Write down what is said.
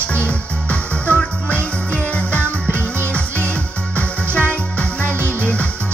Торт мы с дедом принесли, чай налили.